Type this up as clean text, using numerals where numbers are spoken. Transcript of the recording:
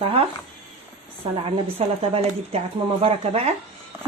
الصلاة على النبي. سلطة بلدي بتاعت ماما بركة بقى.